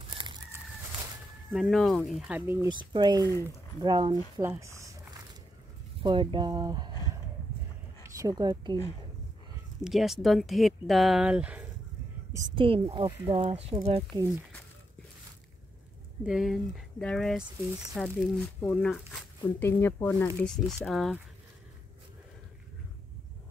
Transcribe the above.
Manong is having a spray ground flash for the sugarcane. Just don't hit the stem of the sugarcane. Then the rest is having puna. Continue puna. This is a